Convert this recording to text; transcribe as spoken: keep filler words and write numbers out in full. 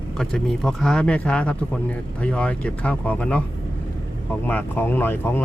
ก็จะมีพ่อค้าแม่ค้าครับทุกคนเนี่ยทยอยเก็บข้าวของกันเนาะ ของหมากของหน่อยของ